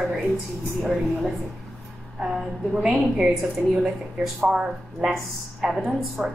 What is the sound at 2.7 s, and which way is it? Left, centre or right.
Speech, centre.